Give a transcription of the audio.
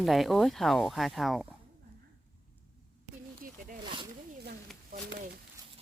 ไดโอ้ยเฒ่าค่ะเฒ่า ปีนี้พี่ก็ได้หลายอยู่ได้บางคนใหม่